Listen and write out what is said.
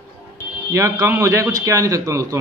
या कम हो जाए, कुछ कह नहीं सकता हूँ दोस्तों।